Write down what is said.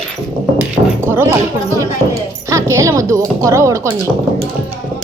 కొర పలుకుంది. కేలం వద్దు, ఒక కొర ఉడుకోండి.